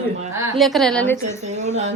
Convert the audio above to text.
लेकराला. एवढं.